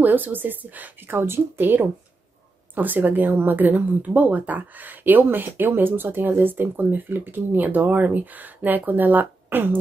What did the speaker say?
Eu, se você ficar o dia inteiro, você vai ganhar uma grana muito boa, tá? Eu mesmo só tenho, às vezes, tempo quando minha filha pequenininha dorme, né? Quando ela